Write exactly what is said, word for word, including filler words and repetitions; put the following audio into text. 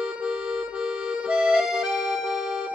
(no speech)